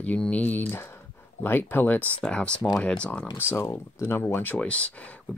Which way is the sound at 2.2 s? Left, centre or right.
Centre.